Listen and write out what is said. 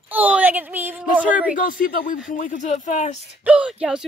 Oh, that gets me even more hungry. Let's hurry up and go sleep, that way we can wake up to it fast. Yeah, let's do